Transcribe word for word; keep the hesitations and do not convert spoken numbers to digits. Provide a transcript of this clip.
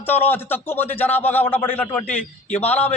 ప్రాంతంలో అతి తక్కువ మంది జనాభాగా ఉండబడినటువంటి ఈ మాలా.